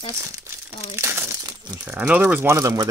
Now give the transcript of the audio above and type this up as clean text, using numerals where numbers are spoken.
That's the only thing I was Okay. I know there was one of them where